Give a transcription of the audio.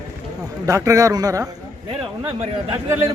Doctor గారు ఉన్నారా? లేరు, ఉన్నా మరి డాక్టర్ గారు లేరు.